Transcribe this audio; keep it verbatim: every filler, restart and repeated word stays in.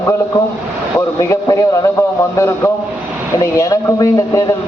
உங்களுக்கும் ஒரு மிகப்பெரிய ஒரு அனுபவம் வந்திருக்கும். இன்னைக்கு எனக்குமே இந்த தேர்தல்.